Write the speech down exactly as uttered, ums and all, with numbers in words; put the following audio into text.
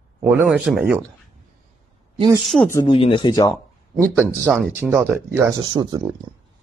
我认为是没有的，因为数字录音的黑胶，你本质上你听到的依然是数字录音。